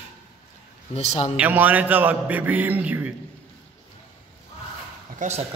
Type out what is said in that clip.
Ne sandın? Emanete bak bebeğim gibi. Arkadaşlar.